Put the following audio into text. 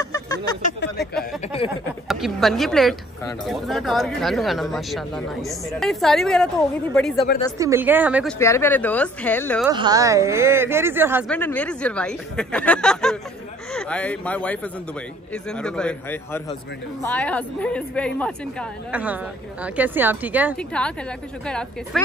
आपकी बन गई प्लेट? खाना, माशाल्लाह, नाइस। इफ्तारी वगैरह तो हो गई थी, बड़ी जबरदस्ती। मिल गए हमें कुछ प्यारे प्यारे दोस्त। Hello, hi, where is your husband and where is your wife? My wife is in Dubai. Is in Dubai. I don't know where her husband is. My husband is very much in Canada. हाँ, कैसे हैं आप? ठीक है? ठीक ठाक, अल्लाह का शुक्र। आप कैसे?